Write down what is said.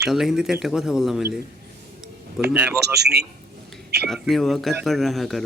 তাহলে হিন্দিতে একটা কথা বললাম হইলে বলবো? হ্যাঁ, বলো শুনি। আপনি ওয়াকাত পর রাহা।